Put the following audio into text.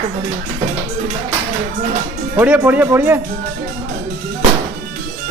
फोड़िए फोड़िए फोड़िए।